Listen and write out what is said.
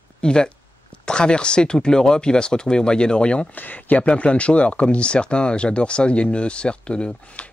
Il va traverser toute l'Europe, il va se retrouver au Moyen-Orient. Il y a plein plein de choses. Alors comme disent certains, j'adore ça, il y a une sorte de